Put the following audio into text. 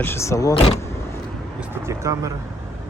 Далі салон. Ось тут є камера.